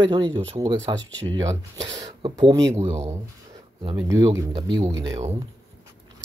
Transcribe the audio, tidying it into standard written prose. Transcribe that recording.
전이죠. 1947년 봄이고요. 그 다음에 뉴욕입니다. 미국이네요.